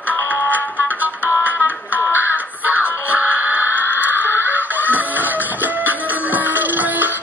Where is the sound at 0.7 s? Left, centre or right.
Right.